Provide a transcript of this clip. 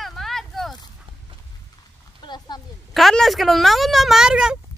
Amargos. Pero están bien. Carla, es que los mangos no amargan.